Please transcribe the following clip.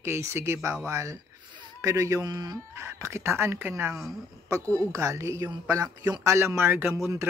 Okay, sige, bawal. Pero yung pakitaan ka ng pag-uugali, yung ala Marga Mundra.